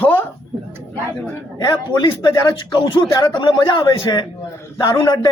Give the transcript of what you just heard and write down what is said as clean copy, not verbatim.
હો, એ પોલીસને જ્યારે કહું છું ત્યારે તમને મજા આવે છે. દારૂના અડ્ડે.